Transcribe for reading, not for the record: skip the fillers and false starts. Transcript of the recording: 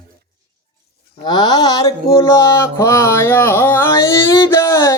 আর কুল ক্ষয় হইবে।